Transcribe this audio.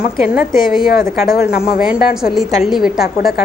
நமக்கு என்ன தேவையோ அது கடவுள் நம்ம வேண்டான்னு சொல்லி தள்ளி விட்டால் கூட.